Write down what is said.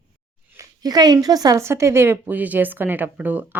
ఇక ఇంట్లో సరస్వతీదేవి పూజ చేసుకునేటప్పుడు.